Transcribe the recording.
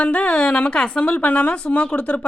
வந்து நமக்கு அசம்பிள் பண்ணாமல் சும்மா கொடுத்துருப்பாங்க.